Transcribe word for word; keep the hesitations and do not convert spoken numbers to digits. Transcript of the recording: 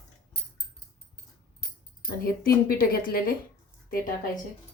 आणि हे तीन पीठ घेतलेले ते टाकायचे.